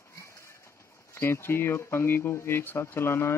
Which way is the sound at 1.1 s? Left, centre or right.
Left.